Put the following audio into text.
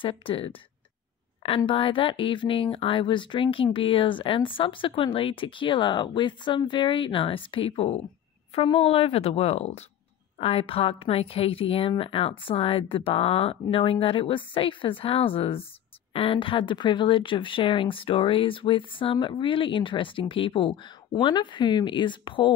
Accepted. And by that evening, I was drinking beers and subsequently tequila with some very nice people from all over the world. I parked my KTM outside the bar, knowing that it was safe as houses, and had the privilege of sharing stories with some really interesting people, one of whom is Paul.